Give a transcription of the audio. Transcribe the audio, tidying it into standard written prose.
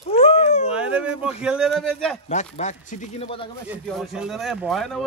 भएन बे, म खेल्दैन बे त्यहाँ। भाग भाग, सिटी किन बजाएको बे? सिटी म खेल्दैन, ए भएन।